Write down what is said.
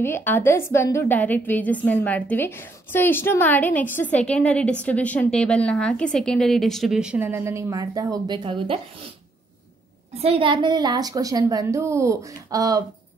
Others ಬಂದು direct wages ಮೇಲೆ ಮಾಡ್ತೀವಿ. ಸೊ ಇಷ್ಟು ಮಾಡಿ next secondary distribution ಟೇಬಲ್ನ ಹಾಕಿ ಸೆಕೆಂಡರಿ ಡಿಸ್ಟ್ರಿಬ್ಯೂಷನನ್ನು ನೀವು ಮಾಡ್ತಾ ಹೋಗಬೇಕಾಗುತ್ತೆ. ಸೊ ಇದಾದಮೇಲೆ ಲಾಸ್ಟ್ ಕ್ವಶನ್ ಬಂದು.